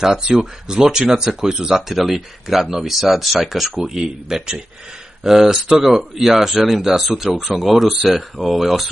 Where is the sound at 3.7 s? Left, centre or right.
Centre.